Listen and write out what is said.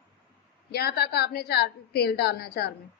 यहाँ तक आपने अचार तेल डालना है अचार में।